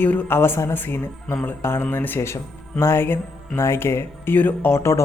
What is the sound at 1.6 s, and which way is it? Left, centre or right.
Speech, left.